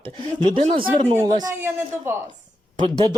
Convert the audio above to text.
Людина звернулась. До неї, а не до вас. Де до